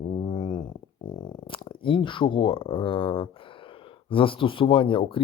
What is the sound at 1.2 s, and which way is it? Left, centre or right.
Speech, centre.